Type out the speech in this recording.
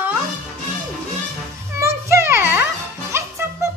Mon cœur est à.